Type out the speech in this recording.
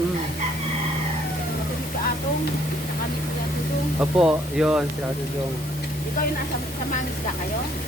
Pati ni Kaatong, saka ni Kuya Dudong. Opo, yun, sila Dudong. Ikaw yung nasa sa mangisda kayo?